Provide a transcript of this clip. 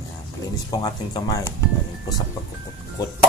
Ayan, malinis po ang ating kamay. Galing po sa pagkukutkot.